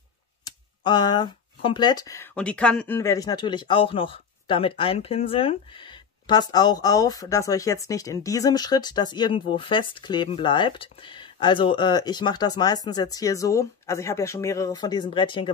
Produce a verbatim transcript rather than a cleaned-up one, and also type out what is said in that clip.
Äh, komplett. Und die Kanten werde ich natürlich auch noch damit einpinseln. Passt auch auf, dass euch jetzt nicht in diesem Schritt das irgendwo festkleben bleibt. Also äh, ich mache das meistens jetzt hier so. Also ich habe ja schon mehrere von diesen Brettchen gemacht.